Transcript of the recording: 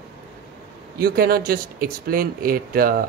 You cannot just explain it.